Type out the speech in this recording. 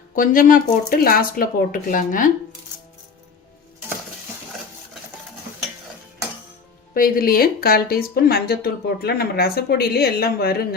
கொஞ்சமாக போட்டு லாஸ்ட்டில் போட்டுக்கலாங்க. இப்போ இதுலேயே 1/4 டீஸ்பூன் மஞ்சத்தூள் போட்டலாம். நம்ம ரசப்பொடியிலே எல்லாம் வருங்க.